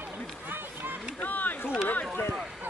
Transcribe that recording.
Cool,